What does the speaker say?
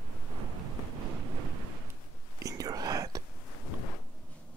In your head.